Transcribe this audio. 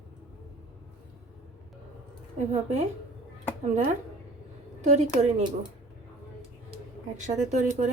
এভাবে আমরা তৈরি করে নিব, একসাথে তৈরি করে।